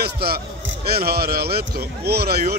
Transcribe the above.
Mjesta Enhara, ali eto, moraju.